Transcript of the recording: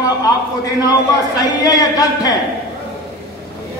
आपको देना होगा, सही है या गलत है?